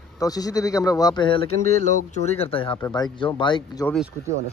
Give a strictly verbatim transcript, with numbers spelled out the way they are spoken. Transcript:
तो सी C T V camera वहाँ पे है, लेकिन भी लोग चोरी करता है यहाँ पे बाइक, जो बाइक जो भी स्कूटी होने।